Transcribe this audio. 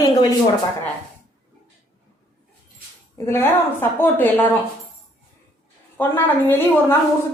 எங்கே வெளியே ஓட பார்க்குற? இதில் வேற உனக்கு சப்போர்ட்டு எல்லாரும். பொன்னாடா, நீ வெளியே ஒரு நாள் ஊர்.